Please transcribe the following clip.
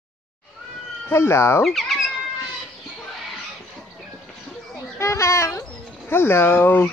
Hello. Hello. Hello.